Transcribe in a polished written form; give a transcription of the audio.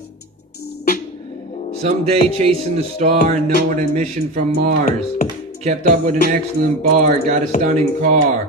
Someday chasing the star and knowing admission from Mars. Kept up with an excellent bar, got a stunning car.